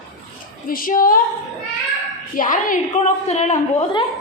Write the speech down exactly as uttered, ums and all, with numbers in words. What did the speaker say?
ವಿಶು, ಯಾರನ್ನ ಹಿಡ್ಕೊಂಡು ಹೋಗ್ತಾರಲ್ಲ ಹಂಗೆ ಹೋದ್ರೆ.